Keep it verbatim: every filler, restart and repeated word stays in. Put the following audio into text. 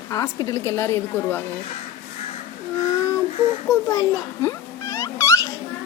ஹாஸ்பிட்டலுக்கு எல்லாரும் எதுக்கு வருவாங்க? பூக்கு பண்ண. ம்?